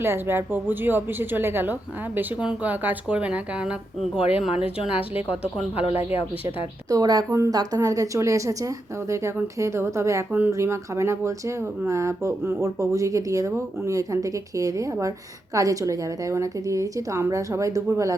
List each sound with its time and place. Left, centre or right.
0.0 s a woman's voice: right
6.9 s a woman's voice: right
7.3 s speech: right